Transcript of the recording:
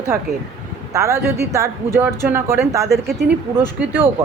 থাকেন, তারা যদি তার পূজা অর্চনা করেন, তাদেরকে তিনি পুরস্কৃতও করেন।